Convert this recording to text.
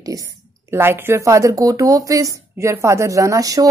Like your father go to office, your father run a shop.